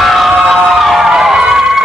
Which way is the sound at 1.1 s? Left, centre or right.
Centre.